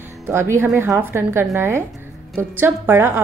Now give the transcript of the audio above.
तो अभी हमें हाफ टर्न करना है। तो जब बड़ा